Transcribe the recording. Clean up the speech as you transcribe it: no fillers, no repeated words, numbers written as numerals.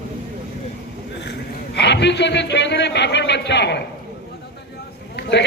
হাফিজ হোসেন চৌধুরী বাঘর বাচ্চা হয়।